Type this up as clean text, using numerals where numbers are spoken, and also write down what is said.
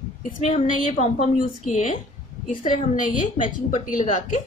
इसमें हमने ये पॉम पॉम यूज़ किए हैं। इस तरह हमने ये मैचिंग पट्टी लगा के।